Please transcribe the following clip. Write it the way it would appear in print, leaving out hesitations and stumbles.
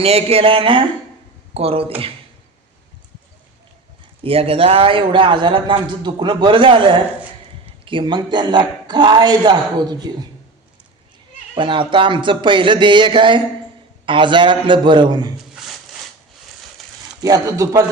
अन्याय केलाय ना, करू दे. एकदा एवढ्या आजारात आमचं दुखणं बरं झालं की मग त्यांना काय दाखव तुझी. पण आता आमचं पहिलं ध्येय काय? आजारातलं बरं होणं. हे आता दुपार.